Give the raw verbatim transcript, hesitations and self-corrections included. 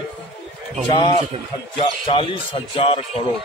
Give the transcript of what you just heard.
चार हजार चालीस हजार करोड़।